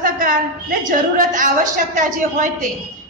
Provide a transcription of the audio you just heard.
એટલે જરૂરત, આવશ્યકતા જે હોય તે.